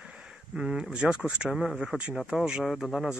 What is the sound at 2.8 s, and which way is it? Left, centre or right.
Speech, centre.